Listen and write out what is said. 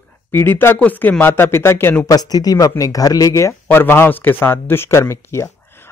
पीड़िता को उसके माता पिता की अनुपस्थिति में अपने घर ले गया और वहां उसके साथ दुष्कर्म किया।